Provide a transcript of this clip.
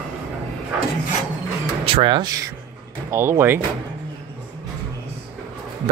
Trash all the way.